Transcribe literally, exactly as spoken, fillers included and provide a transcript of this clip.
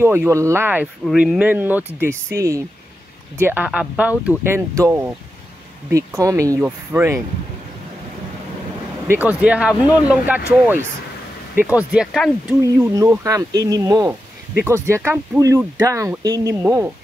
Your life remain not the same, they are about to end up becoming your friend. Because they have no longer choice. Because they can't do you no harm anymore. Because they can't pull you down anymore.